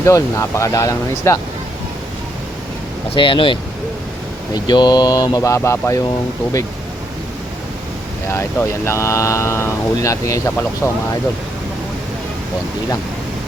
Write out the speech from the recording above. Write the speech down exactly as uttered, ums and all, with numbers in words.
Idol, napakadalang ng isda. Kasi ano eh, medyo mababa pa yung tubig. Kaya ito, yan lang ang huli natin ngayon sa palukso, mga idol. Konti lang.